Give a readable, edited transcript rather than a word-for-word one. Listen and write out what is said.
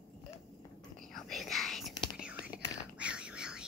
I hope you guys are doing really, really.